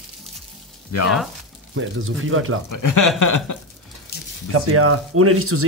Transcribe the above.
Ja. Ja, so viel war klar. Ich hab dir ja, ohne dich zu sehen,